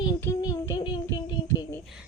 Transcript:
টিং টিং টিং টিং টিং টিং টিং।